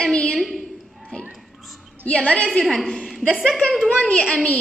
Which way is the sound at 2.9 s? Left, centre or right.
Centre.